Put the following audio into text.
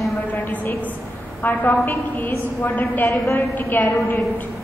Number 26. Our topic is what the terrible Takeru did.